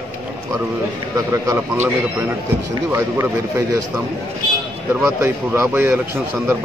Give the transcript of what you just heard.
వారు రకరకాల పనుల మీద పోయినట్టు తెలిసింది. అది కూడా వెరిఫై చేస్తాము. తర్వాత ఇప్పుడు రాబోయే ఎలక్షన్ సందర్భంగా.